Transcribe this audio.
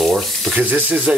Because this is a